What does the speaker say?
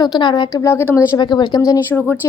নতুন আরও একটা ব্লগে তোমাদের সবাইকে welcome জানিয়ে শুরু করছি।